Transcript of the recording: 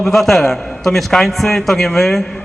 Obywatele, to mieszkańcy, to nie my.